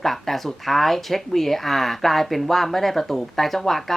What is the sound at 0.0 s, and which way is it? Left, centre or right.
Speech, centre.